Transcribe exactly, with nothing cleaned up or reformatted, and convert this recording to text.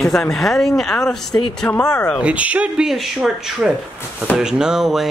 Because I'm heading out of state tomorrow. It should be a short trip, but there's no way.